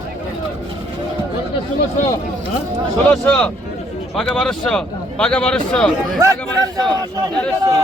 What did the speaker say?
1600, পাকা 1200, পাকা 1200, পাকা 1200, 1300।